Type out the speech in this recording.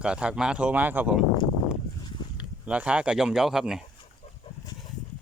ก็ทักมาโทรมาครับผม ราคาก็ย่อมเยาครับนี่